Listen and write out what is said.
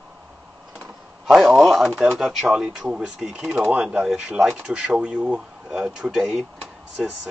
Hi all, I'm Delta Charlie 2 Whiskey Kilo, and I'd like to show you today this